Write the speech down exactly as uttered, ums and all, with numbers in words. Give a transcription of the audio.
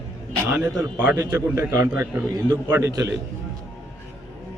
నాణ్యతలు పాటించకుంటే కాంట్రాక్టర్లు ఎందుకు పాటించలేదు?